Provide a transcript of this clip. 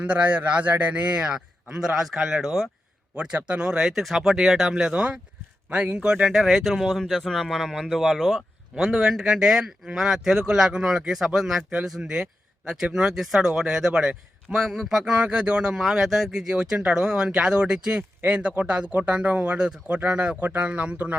అందరు రాజాడని అందరు రాజు కాలేడు. ఒకటి చెప్తాను, రైతుకు సపోర్ట్ చేయటం లేదు. మరి ఇంకోటి అంటే రైతులు మోసం చేస్తున్నారు మన మందు వాళ్ళు. మందు ఎందుకంటే మన తెలుగు లేకుండా వాళ్ళకి సపోజ్ నాకు తెలుస్తుంది, నాకు చెప్పిన వాడికి ఇస్తాడు ఒకటి ఏదో పడే. మా పక్కన వాళ్ళకి దేవుడు మా అతనికి వచ్చింటాడు, వానికి యాదో ఒకటి ఇచ్చి ఏ ఇంత కొట్ట అది కొట్ట అంటే వాడు కొట్టాలని నమ్ముతున్నాడు.